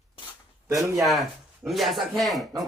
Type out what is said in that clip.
เติมน้ำยา น้ำยาซักแห้งน้อง